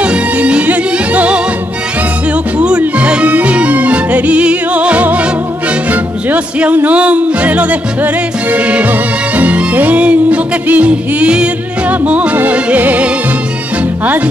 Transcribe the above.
Sentimiento se oculta en mi interior. Yo si a un hombre lo desprecio, tengo que fingirle amores.